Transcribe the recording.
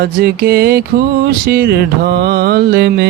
আজকে খুশির ঢল।